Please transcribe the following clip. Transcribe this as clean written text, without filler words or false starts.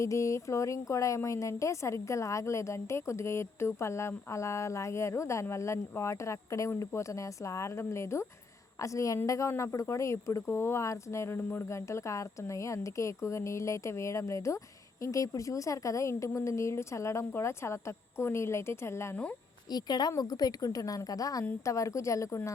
ఇది ఫ్లోరింగ్ కూడా ఏమైందంటే సరిగ్గా లాగలేదు, అంటే కొద్దిగా ఎత్తు పల్లం అలా లాగారు. దానివల్ల వాటర్ అక్కడే ఉండిపోతున్నాయి, అసలు ఆరడం లేదు. అసలు ఎండగా ఉన్నప్పుడు కూడా ఎప్పుడుకో ఆరుతున్నాయి, 2-3 గంటలకు ఆరుతున్నాయి. అందుకే ఎక్కువగా నీళ్ళు అయితే వేయడం లేదు. ఇంకా ఇప్పుడు చూసారు కదా, ఇంటి ముందు నీళ్లు చల్లడం కూడా చాలా తక్కువ నీళ్ళు అయితే చల్లాను. ఇక్కడ ముగ్గు పెట్టుకుంటున్నాను కదా, అంతవరకు జల్లుకున్నాను.